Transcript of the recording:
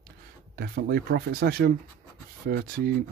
Definitely a profit session. 13.